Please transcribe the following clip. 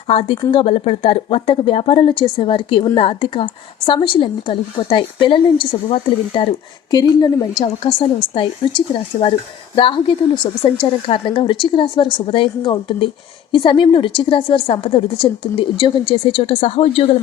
ఆర్థికంగా బలపడతారు. వర్తక వ్యాపారాలు చేసేవారికి ఉన్న ఆర్థిక సమస్యలన్నీ తొలగిపోతాయి. పిల్లల నుంచి శుభవార్తలు వింటారు. కెరీర్లోని మంచి అవకాశాలు వస్తాయి. వృశ్చిక రాశివారు రాహుకేతువులు శుభ సంచారం కారణంగా వృశ్చిక రాశి వారికి శుభదాయకంగా ఉంటుంది. ఈ సమయంలో వృశ్చిక రాశి వారి సంపద వృద్ధి చెందుతుంది. ఉద్యోగం చేసే చోట సహ ఉద్యోగుల